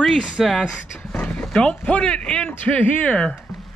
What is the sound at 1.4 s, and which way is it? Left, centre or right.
Speech, centre.